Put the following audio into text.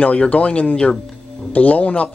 You're going in your blown up